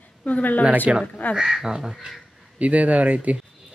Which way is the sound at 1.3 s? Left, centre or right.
Centre.